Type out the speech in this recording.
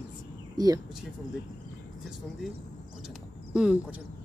Yeah. Which came from the cotton. Cotton.